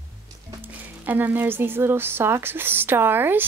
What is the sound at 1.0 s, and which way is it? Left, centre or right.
Speech, right.